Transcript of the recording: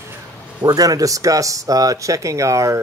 We're going to discuss checking our